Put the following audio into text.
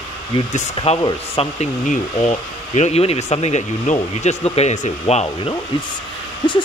You discover something new, or, you know, even if it's something that you know, you just look at it and say, wow, you know, this is